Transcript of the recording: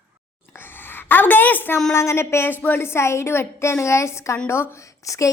അപ്പോൾ ഗൈസ്, നമ്മളങ്ങനെ paste board side വെട്ടാണ് guys. കണ്ടോ?